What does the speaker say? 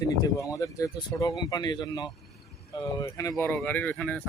নিতে হবে। আমাদের যেহেতু ছোটো কোম্পানি, এই জন্য এখানে বড় গাড়ির ওইখানে।